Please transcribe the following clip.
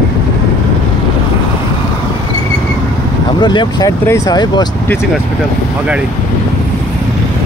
हाम्रो लेफ्ट साइडतिरै छ है बस टिचिङ हस्पिटल अगाडि।